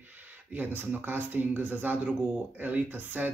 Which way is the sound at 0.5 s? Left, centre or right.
Right.